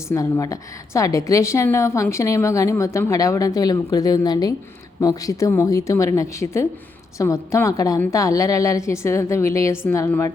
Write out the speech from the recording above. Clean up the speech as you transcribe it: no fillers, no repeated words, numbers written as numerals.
అనమాట. సో ఆ decoration function ఏమో కానీ మొత్తం హడావుడంతా వీళ్ళ ముగ్గురిదే ఉందండి. మోక్షిత్, మోహిత్ మరి నక్షిత్. సో మొత్తం అక్కడ అంతా అల్లరి అల్లరి చేసేదంతా వీళ్ళే చేస్తున్నారు అనమాట.